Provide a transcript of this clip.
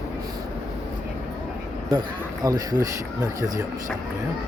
Bak, alışveriş merkezi yapmışlar buraya.